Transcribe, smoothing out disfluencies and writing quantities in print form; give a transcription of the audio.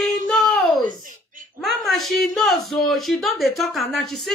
knows. Mama, she knows. Oh, she don dey talk am now. She say.